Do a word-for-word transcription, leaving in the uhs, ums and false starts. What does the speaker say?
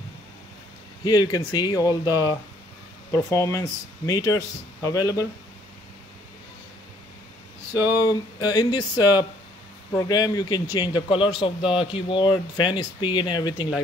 Here you can see all the performance meters available. So, uh, in this, uh, program you can change the colors of the keyboard, fan speed and everything like